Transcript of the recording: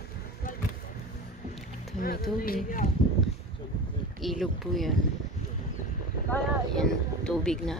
Ito may tubig. Ilog po yan. Yan, tubig na.